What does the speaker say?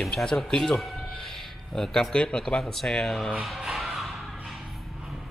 Kiểm tra rất là kỹ rồi. Cam kết là các bác là xe.